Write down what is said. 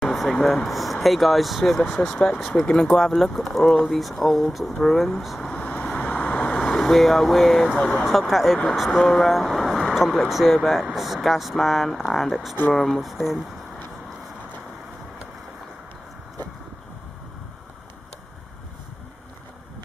Hey guys, Urbex Suspects, we're gonna go have a look at all these old ruins. We are with Top Cat Urban Explorer, Complex Urbex, Gasman and Exploring Within.